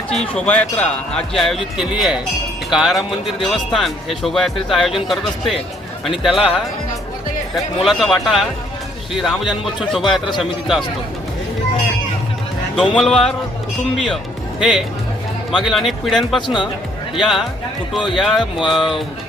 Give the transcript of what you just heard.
ची शोभायात्रा आज जी आयोजित केली आहे, हे काळाराम मंदिर देवस्थान हे शोभायात्रेचं आयोजन करत असते आणि त्यात मोलाचा वाटा श्री रामजन्मोत्सव शोभायात्रा समितीचा असतो. डोमलवार कुटुंबीय हे मागील अनेक पिढ्यांपासनं या.